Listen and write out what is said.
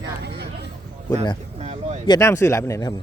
คุณนะ เวียดนามซื้อหลายปานใดนะครับ